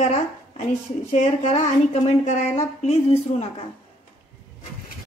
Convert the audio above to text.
करा आणि शेअर करा आणि कमेंट करायला प्लीज विसरू नका.